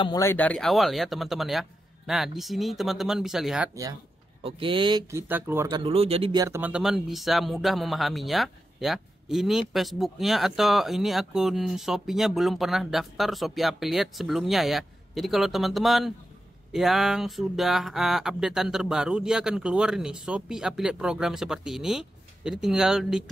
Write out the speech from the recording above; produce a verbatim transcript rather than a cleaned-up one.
Mulai dari awal ya teman-teman ya. Nah, di sini teman-teman bisa lihat ya. Oke, kita keluarkan dulu jadi biar teman-teman bisa mudah memahaminya ya. Ini Facebooknya atau ini akun Shopee-nya belum pernah daftar Shopee Affiliate sebelumnya ya. Jadi kalau teman-teman yang sudah uh, updatean terbaru, dia akan keluar ini Shopee Affiliate Program seperti ini. Jadi tinggal di